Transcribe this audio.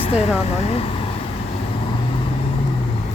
Rano, nie?